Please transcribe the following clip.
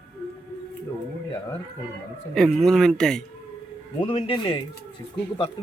ഇത് ഓടി ആർക്കും ഒരു മനസ്സിന്. 3 മിനിറ്റായി. 3 മിനിറ്റ് തന്നെ. ചിക്കുക്ക് 10.